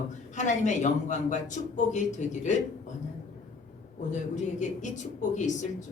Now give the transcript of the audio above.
하나님의 영광과 축복이 되기를 원합니다. 오늘 우리에게 이 축복이 있을 줄.